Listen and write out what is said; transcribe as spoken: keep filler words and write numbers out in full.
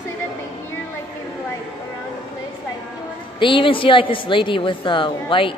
Say that they hear like in like around the place, like They even see like this lady with a white.